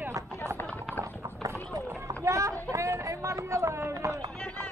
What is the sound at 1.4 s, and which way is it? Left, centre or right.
Clip-clop, right.